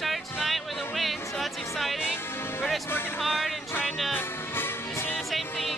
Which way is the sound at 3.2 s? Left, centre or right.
Centre.